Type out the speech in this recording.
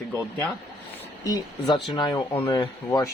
Tygodnia i zaczynają one właśnie.